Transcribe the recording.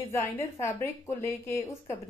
Designer fabric को लेके उस कंपनी।